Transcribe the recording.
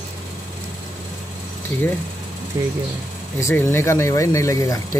ठीक है, ठीक है। ऐसे हिलने का नहीं भाई, नहीं लगेगा।